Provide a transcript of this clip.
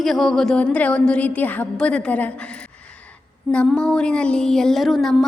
ಹೋಗೋದು ಅಂದರೆ ಒಂದು ರೀತಿಯ ಹಬ್ಬದ ಥರ. ನಮ್ಮ ಊರಿನಲ್ಲಿ ಎಲ್ಲರೂ ನಮ್ಮ.